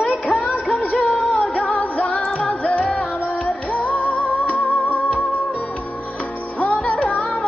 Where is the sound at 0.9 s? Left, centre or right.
Left.